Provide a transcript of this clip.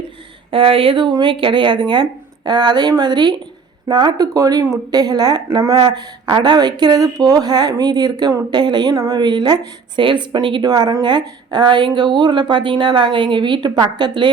எதுவுமே கிடையாதுங்க. அதே மாதிரி நாட்டுக்கோழி முட்டைகளை நம்ம அடை வைக்கிறது போக மீதி இருக்க முட்டைகளையும் நம்ம வெளியில் சேல்ஸ் பண்ணிக்கிட்டு வரோங்க. எங்கள் ஊரில் பார்த்திங்கன்னா நாங்கள் எங்கள் வீட்டு பக்கத்துலேயே.